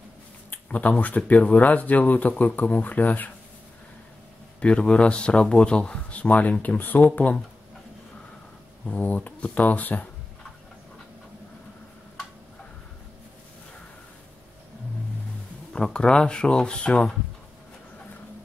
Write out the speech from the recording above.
Потому что первый раз делаю такой камуфляж. Первый раз сработал с маленьким соплом. Вот, пытался. Прокрашивал все.